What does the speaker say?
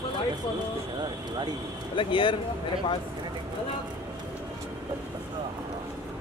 Palak here मेरे पास।